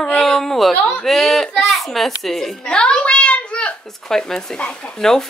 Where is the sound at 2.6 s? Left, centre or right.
Left.